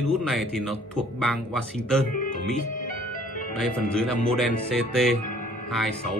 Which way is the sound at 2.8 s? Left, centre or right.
Left.